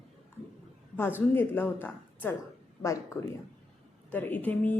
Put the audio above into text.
भाजून घेतला होता. चला बारीक करूया. तर इथे मी.